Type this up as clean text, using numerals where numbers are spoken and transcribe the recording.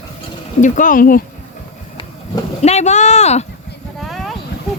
อยู่กล้องหูได้บ่ ได้.